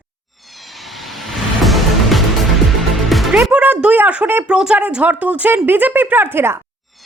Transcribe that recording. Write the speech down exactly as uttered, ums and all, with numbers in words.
ত্রিপুরার দুই আসনে প্রচারে ঝড় তুলছেন বিজেপি প্রার্থীরা।